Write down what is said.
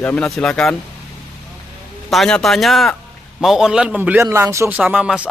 Yang minat silakan. Tanya-tanya mau online pembelian langsung sama Mas.